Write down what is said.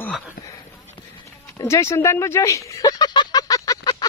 Joy, sundan mo, Joy.